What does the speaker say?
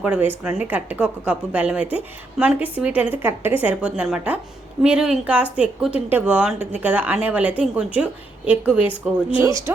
కూడా వేసుకున్నాండి. కరెక్ట్గా ఒక కప్పు బెల్లం అయితే మనకి స్వీట్ అనేది కరెక్ట్గా సరిపోతుంది అనమాట. మీరు ఇంకాస్త ఎక్కువ తింటే బాగుంటుంది కదా అనే వాళ్ళైతే ఇంకొంచెం ఎక్కువ వేసుకోవచ్చు, మీ ఇష్టం.